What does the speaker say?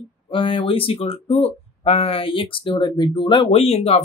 Y equal to x divided by 2ல Y எந்த.